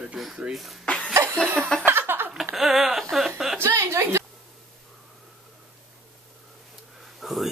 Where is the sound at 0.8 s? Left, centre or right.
Left.